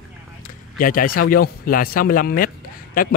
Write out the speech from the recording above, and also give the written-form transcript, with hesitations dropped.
Và chạy sâu vô là 65 m. Đất.